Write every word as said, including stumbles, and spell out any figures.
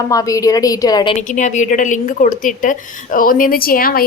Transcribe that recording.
ആ വീഡിയോയുടെ ഡീറ്റെയിൽ ആയിട്ട്. എനിക്കിനി ആ വീഡിയോയുടെ ലിങ്ക് കൊടുത്തിട്ട് ഒന്നിന്ന് ചെയ്യാൻ വയ്യ.